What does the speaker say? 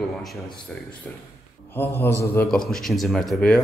Olan şəraiti sizlərə göstərim. Hal-hazırda qalxmış ikinci mərtəbəyə.